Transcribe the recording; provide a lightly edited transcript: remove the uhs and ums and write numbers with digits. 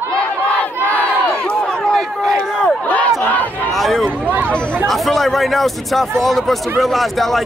I feel like right now it's the time for all of us to realize that, like,